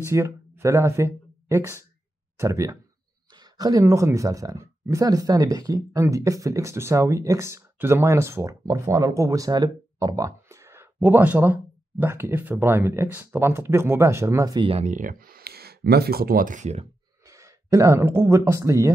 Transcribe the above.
تصير 3 x تربيع. خلينا ناخذ مثال ثاني. المثال الثاني بيحكي عندي f ال x تساوي x to the minus 4 مرفوع على القوة سالب 4. مباشرة بحكي f prime ال x، طبعا تطبيق مباشر، ما في خطوات كثيرة. الآن القوة الأصلية.